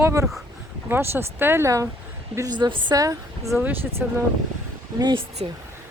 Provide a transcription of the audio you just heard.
Поверх, ваша стеля більш за все залишиться на місці.